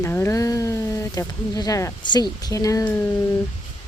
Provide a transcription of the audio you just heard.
Ntawd cov phooj ywg zam txim thiab na.